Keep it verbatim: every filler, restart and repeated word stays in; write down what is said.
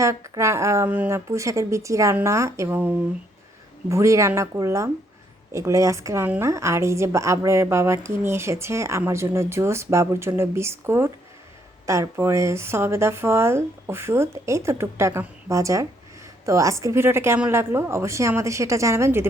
পুঁই শাকের বিচি রান্না এবং ভুড়ি রান্না করলাম, এগুলোই আজকে রান্না। আর এই যে আবরারের বাবা কি নিয়ে এসেছে, আমার জন্য জুস, বাবুর জন্য বিস্কুট, তারপরে সবেদা ফল, ওষুধ, এই তো টুকটাক বাজার। তো আজকের ভিডিওটা কেমন লাগলো অবশ্যই আমাদের সেটা জানাবেন। যদি।